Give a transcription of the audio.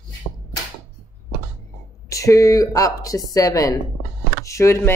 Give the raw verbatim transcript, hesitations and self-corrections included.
Two up to seven. Should make.